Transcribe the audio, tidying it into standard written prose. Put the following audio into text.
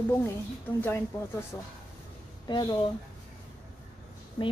Bubong eh, itong giant pothos oh. Pero, may